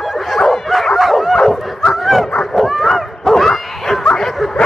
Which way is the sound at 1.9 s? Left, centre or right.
Centre.